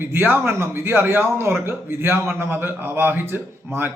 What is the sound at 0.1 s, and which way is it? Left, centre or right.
A man's voice, right.